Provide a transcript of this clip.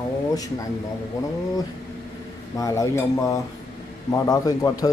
អូឆ្ងាញ់ហ្មងបងប្អូនអើយ។ បាទឥឡូវខ្ញុំមកដល់ឃើញគាត់ធ្វើ។